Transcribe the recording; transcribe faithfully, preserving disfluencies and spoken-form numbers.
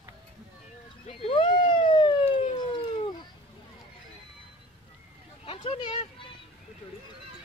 Woo! Antonia.